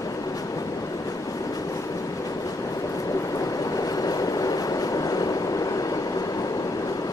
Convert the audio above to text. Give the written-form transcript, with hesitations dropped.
(no speech)